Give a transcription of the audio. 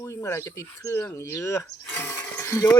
เมื่อไหร่จะติดเครื่องเยอะ โย.